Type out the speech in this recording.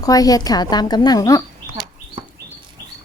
ค่อยเฮ็ดค่ะตามกำลังเนาะ